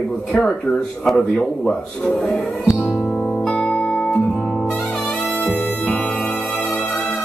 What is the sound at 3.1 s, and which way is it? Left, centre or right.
Music, centre.